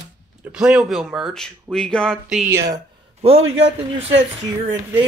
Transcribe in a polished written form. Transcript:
Playmobil merch. We got the, we got the new sets here, and today